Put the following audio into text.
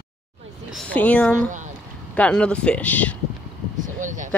Sam got another fish. So what is that?